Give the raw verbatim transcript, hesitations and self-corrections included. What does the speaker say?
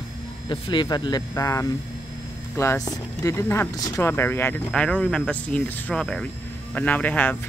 The flavored lip balm gloss. They didn't have the strawberry. I didn't. I don't remember seeing the strawberry, but now they have.